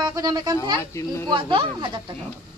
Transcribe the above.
ᱠᱚ ᱧᱟᱢᱮᱫ ᱠᱟᱱ ᱛᱟᱦᱮᱸᱫ, ᱩᱱᱠᱩᱣᱟᱜ ᱫᱚ 1000 ᱴᱟᱠᱟ᱾